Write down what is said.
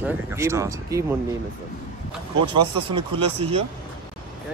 Ne? Geben und Nehmen ist das. Coach, was ist das für eine Kulisse hier?